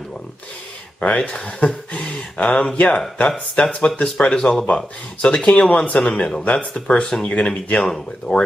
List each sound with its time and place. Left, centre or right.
1.1 s speech: centre
8.3 s speech: centre